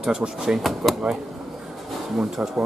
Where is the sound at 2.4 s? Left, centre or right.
Right.